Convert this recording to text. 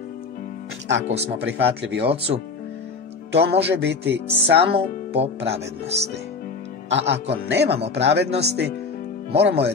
Ako smo prihvatljivi Ocu, to može biti samo po pravednosti. A ako nemamo pravednosti, moramo je